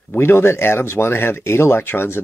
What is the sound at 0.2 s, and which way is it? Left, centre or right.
Speech, left.